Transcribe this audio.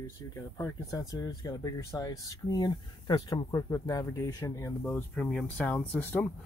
So you've got a parking sensor, it's got a bigger size screen, it does come equipped with navigation and the Bose premium sound system.